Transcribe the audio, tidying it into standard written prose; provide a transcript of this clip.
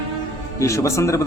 ಈ ಶುಭ ಸಂದರ್ಭದಲ್ಲಿ.